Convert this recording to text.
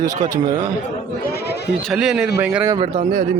చూసుకోవచ్చు మీరు. ఈ చలి అనేది భయంకరంగా పెడుతుంది. అది.